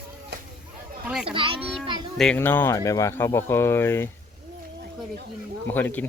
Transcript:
ครั้งแรก สบายดีป่ะลุง เด็กน้อยแบบว่าเขาบ่เคย เคยได้กินเนาะ บ่เคยได้กิน